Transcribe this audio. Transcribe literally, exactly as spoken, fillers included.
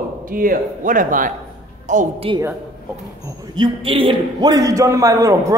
Dear, what have I? Oh dear. Oh, you idiot! What have you done to my little brother?